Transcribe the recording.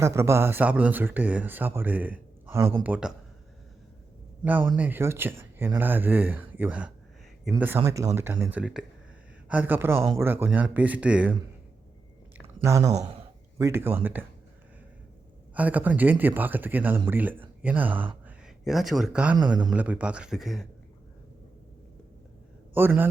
பிரபா சாப்பிடுவேன்னு சொல்லிட்டு சாப்பாடு அவனுக்கும் போட்டான். நான் ஒன்று யோசித்தேன், என்னடா இது இவன் இந்த சமயத்தில் வந்துட்டானேன்னு சொல்லிட்டு. அதுக்கப்புறம் அவங்க கூட கொஞ்ச நேரம் பேசிட்டு நானும் வீட்டுக்கு வந்துட்டேன். அதுக்கப்புறம் ஜெயந்தியை பார்க்கறதுக்கே என்னால் முடியல. ஏன்னா ஏதாச்சும் ஒரு காரணம் வேணும்ல போய் பார்க்குறதுக்கு. ஒரு நாள்.